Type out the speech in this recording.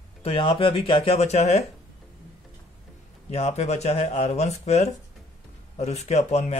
तो यहाँ पे अभी क्या क्या बचा है, यहाँ पे बचा है R1 square और उसके अपॉन में।